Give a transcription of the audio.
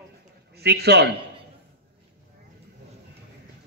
6 all.